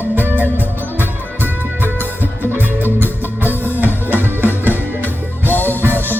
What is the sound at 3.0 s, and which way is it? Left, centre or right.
Music, right.